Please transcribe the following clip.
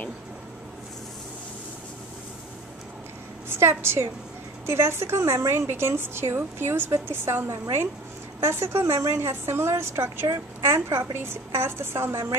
Step 2. The vesicle membrane begins to fuse with the cell membrane. Vesicle membrane has similar structure and properties as the cell membrane.